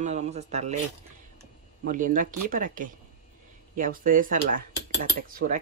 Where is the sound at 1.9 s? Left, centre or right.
Right.